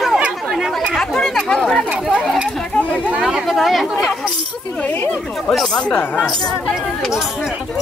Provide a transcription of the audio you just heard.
ওই তো গানটা, হ্যাঁ।